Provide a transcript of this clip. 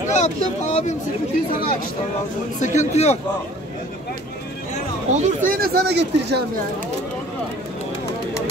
Ne yaptım? Abim kutuyu sana açtım. Sıkıntı yok. Olursa yine sana getireceğim yani.